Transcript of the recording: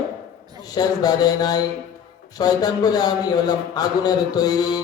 সেজদা দেয় নাই। শয়তান বলে আমি হলাম আগুনের তৈরি।